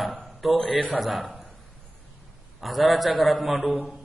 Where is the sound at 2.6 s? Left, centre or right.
Centre.